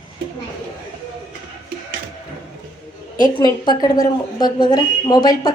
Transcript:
एक मिनिट पकड बरं, बघ बघ मोबाईल पकड.